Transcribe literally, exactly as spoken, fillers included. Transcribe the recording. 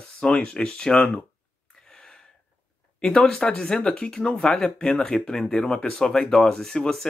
Este ano. Então ele está dizendo aqui que não vale a pena repreender uma pessoa vaidosa. Se você